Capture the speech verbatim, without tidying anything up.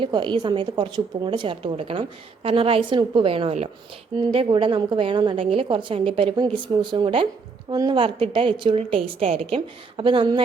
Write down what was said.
ഈ സമയത്ത് കുറച്ച് ഉപ്പും കൂടെ ചേർത്ത് കൊടുക്കണം, കാരണം റൈസിന് ഉപ്പ് വേണമല്ലോ. ഇതിന്റെ കൂടെ നമുക്ക് വേണമെന്നുണ്ടെങ്കിൽ കുറച്ച് അണ്ടിപ്പരിപ്പും കിസ്മിസും കൂടെ ഒന്ന് വറുത്തിട്ടാൽ ഇച്ചിരി കൂടി ടേസ്റ്റ് ആയിരിക്കും. അപ്പോൾ നന്നായി.